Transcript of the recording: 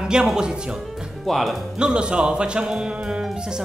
Cambiamo posizione. Quale? Non lo so, facciamo un